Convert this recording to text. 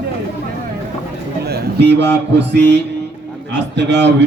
दिवा खुसी आस्तगाव.